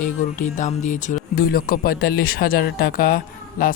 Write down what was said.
এই গরুটির দাম দিয়েছিল 2,45,000 টাকা। লাস্ট।